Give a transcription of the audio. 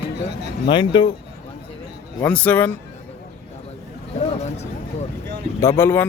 9217 11.